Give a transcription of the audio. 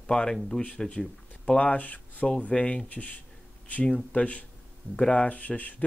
Para a indústria de plástico, solventes, tintas, graxas.